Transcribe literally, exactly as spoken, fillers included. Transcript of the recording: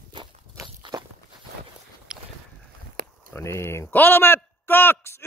No niin, kolme, kaksi,